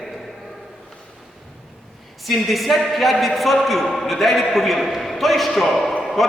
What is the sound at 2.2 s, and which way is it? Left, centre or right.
A man's voice, centre.